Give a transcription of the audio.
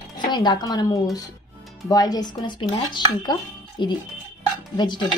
So ఇందాక మనము boil చేసుకున్న స్పినాచ్ ఇంకా ఇది వెజిటేబుల్.